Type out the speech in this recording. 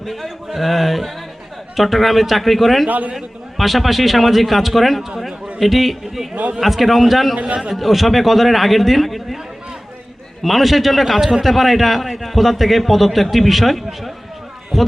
চট্টগ্রামে চাকরি করেন, পাশাপাশি সামাজিক কাজ করেন। এটি আজকে রমজান ও শবে কদরের আগের দিন, মানুষের জন্য কাজ করতে পারা এটা খোদার থেকে প্রদত্ত একটি বিষয়।